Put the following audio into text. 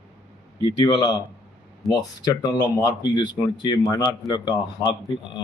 ఇటీవల వక్ఫ్ చట్టంలో మార్పులు తీసుకొని వచ్చి మైనార్టీల యొక్క హక్కు.